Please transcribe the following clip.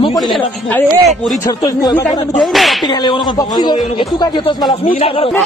मग कोणी केलं? अरे पोरी छेडतोय तू. मी काय करतो? पप्पी घ्यायला येऊ नको. पप्पी हे तू काय घेतोस मला? मी नाही करत.